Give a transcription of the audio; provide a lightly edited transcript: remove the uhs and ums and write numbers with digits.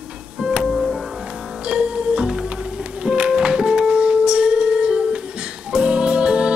(no speech)